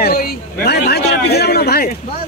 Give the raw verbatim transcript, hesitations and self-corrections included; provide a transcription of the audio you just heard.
भाई भाई थोड़ा पीछे जाओ ना भाई।